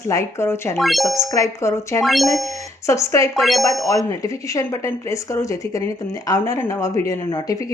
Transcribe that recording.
Like કરો, ચેનલને subscribe કરો. ચેનલને સબસ્ક્રાઇબ કર્યા બાદ all notification button press કરો, જેથી કરીને તમને આવનારા નવા વિડીયોના નોટિફિકેશન.